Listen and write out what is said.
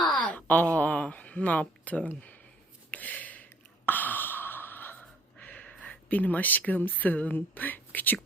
Aa, ne yaptın? Aa, benim aşkımsın. Küçük.